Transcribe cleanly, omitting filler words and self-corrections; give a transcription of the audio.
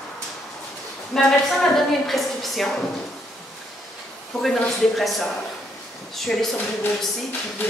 Ma médecin m'a donné une prescription pour une antidépresseur. Je suis allée sur Google aussi, puis